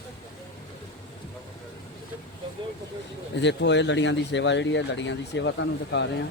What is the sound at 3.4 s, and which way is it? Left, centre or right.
Speech, left.